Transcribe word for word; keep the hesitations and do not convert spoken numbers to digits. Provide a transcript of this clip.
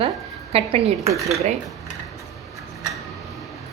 Cut பண்ணி எடுத்து வச்சுருக்கிறேன்.